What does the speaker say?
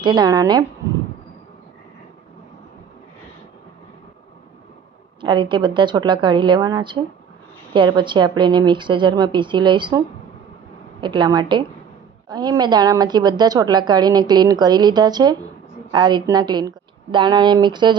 તે દાણાને આ રીતે બધા છોટલા કાઢી લેવાના છે. ત્યાર પછી આપણે એને મિક્સર જારમાં પીસી લઈશું. એટલા માટે અહીં મેં દાણામાંથી બધા છોટલા કાઢીને ક્લીન કરી લીધા છે. આ રીતના ક્લીન દાણાને મિક્સર.